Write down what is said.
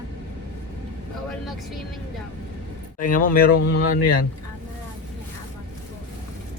Bawal mag-swimming daw. Kaya nga mo, merong mga ano yan.